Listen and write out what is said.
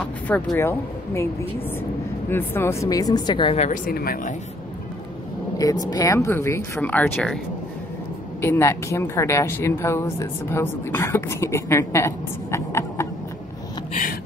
Fabrial made these, and it's the most amazing sticker I've ever seen in my life. It's Pam Poovey from Archer in that Kim Kardashian pose that supposedly broke the internet.